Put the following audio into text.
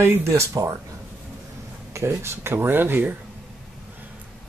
This part. Okay, so come around here.